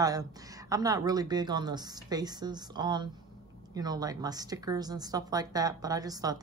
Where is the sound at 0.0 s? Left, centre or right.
Centre.